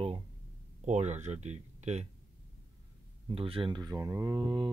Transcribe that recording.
Quaj zom zaws tim tej ntug zej ntug zos.